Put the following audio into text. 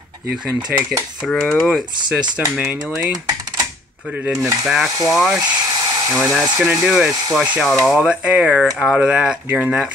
You can take it through its system manually, put it in the backwash, and what that's going to do is flush out all the air out of that during that